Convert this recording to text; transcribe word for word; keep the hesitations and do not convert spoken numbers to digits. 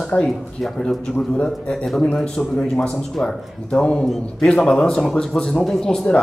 A cair, porque a perda de gordura é, é dominante sobre o ganho de massa muscular. Então, peso na balança é uma coisa que vocês não têm que considerar.